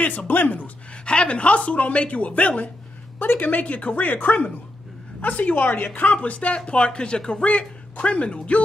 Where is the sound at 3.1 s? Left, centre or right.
Left.